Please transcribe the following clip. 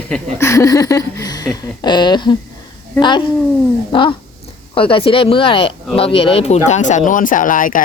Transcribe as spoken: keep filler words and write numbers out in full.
เออ อ่ะ เนาะ ข่อยก็สิได้เมื่อแหละบ่เวียดได้พูนทางสาวนวลสาวลายก็